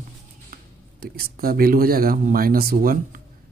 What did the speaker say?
तो इसका वैल्यू हो जाएगा -1।